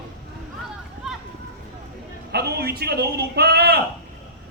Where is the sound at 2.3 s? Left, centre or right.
Right.